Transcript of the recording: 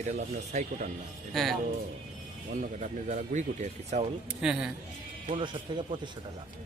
এটা হলো আপনার সাইকোটান না, এটা হলো অন্য কাঠ। আপনি যারা গুড়ি কুটি আর কি চাউল, হ্যাঁ হ্যাঁ 1500 থেকে 2500 টাকা।